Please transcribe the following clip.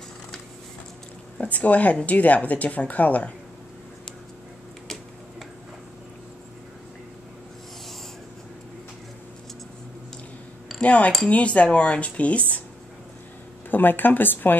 Let's go ahead and do that with a different color. Now I can use that orange piece, put my compass point